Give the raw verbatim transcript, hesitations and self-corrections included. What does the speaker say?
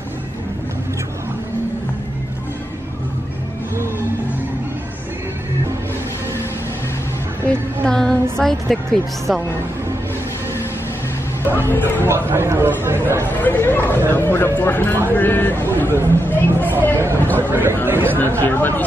일단 사이드 deck 입성. For the four hundred, it's not here, but.